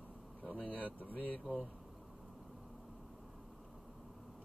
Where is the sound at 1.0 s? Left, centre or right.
Left.